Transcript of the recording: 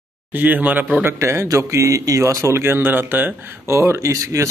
ये हमारा प्रोडक्ट है जो कि ईवासोल के अंदर आता है और इसके।